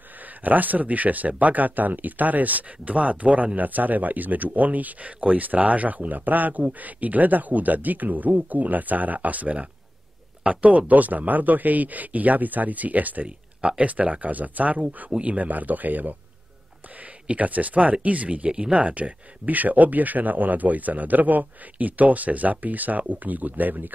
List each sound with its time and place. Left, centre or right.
0.4 s speech: right
13.6 s speech: right
17.3 s speech: right